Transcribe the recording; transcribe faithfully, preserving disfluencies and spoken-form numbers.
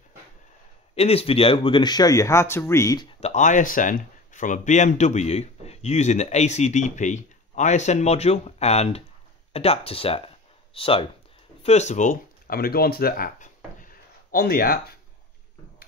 In this video, we're gonna show you how to read the I S N from a B M W using the A C D P I S N module and adapter set. So, first of all, I'm gonna go onto the app. On the app,